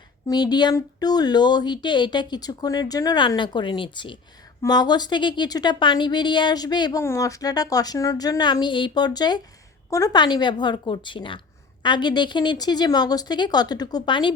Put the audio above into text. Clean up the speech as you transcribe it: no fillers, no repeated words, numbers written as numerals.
Medium to low হিটে এটা কিছুক্ষণের জন্য রান্না করে নিচ্ছি। মগজ থেকে কিছুটা পানি বেরিয়ে আসবে এবং মশলাটা কষানোর জন্য আমি এই পর্যায়ে কোনো পানি ব্যবহার করছি না। আগে দেখে নিচ্ছি যে মগজ থেকে কতটুকু পানি।